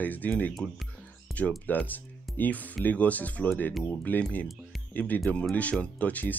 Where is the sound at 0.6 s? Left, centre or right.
Centre.